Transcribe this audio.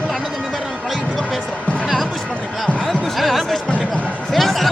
அண்ணன் தம்பி மாதிரி நாங்கள் பழகிட்டு இருக்கோம், பேசுறோம். ஆனா ஆம்புஷ் பண்றீங்களா? ஆம்புஷ் பண்றீங்களா? பேசுற.